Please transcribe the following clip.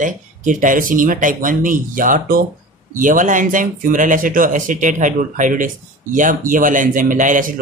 है कि टायरोसिनीमिया टाइप 1 में या तो ये वाला एंजाइम फ्यूमराइल एसिटो एसिटेट हाइड्रोलेस या ये वाला एंजाइम मिलाइल।